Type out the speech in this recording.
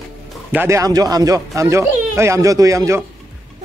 દાદે આમ જો, આમ જો, આમ જો, આમ જો, તું આમ જો.